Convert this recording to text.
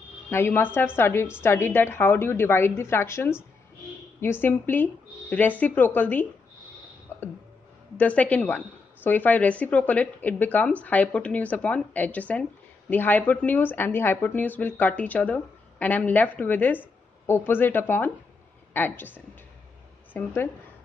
Now you must have studied that how do you divide the fractions. You simply reciprocal the second one. So if I reciprocal it, it becomes hypotenuse upon adjacent. The hypotenuse and the hypotenuse will cut each other, and I'm left with this opposite upon adjacent. Simple.